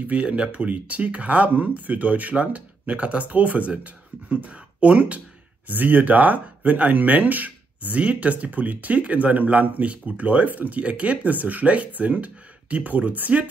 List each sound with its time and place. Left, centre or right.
0.0 s speech: right
5.7 s speech: right